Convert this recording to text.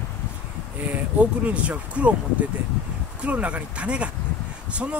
大国主は袋を持ってて、袋の中に種があって、その